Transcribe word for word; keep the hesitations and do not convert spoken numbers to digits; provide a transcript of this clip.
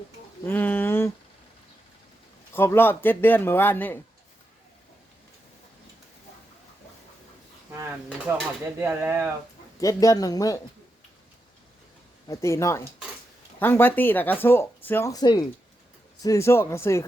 อืม ครบรอบเจ็ดเดือนเมื่อวานนี้ อ่ามีช่องหอเจ็ดเดือนแล้ว เจ็ดเดือนหนึ่งมื้อ ปาร์ตี้หน่อย ทั้งปาร์ตี้แล้วก็โซกเสือออกสื่อ สื่อโซกกับสื่อ